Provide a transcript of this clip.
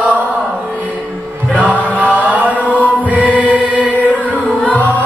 রাঙানো।